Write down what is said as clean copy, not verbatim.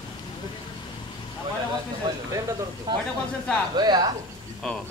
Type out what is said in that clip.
ও।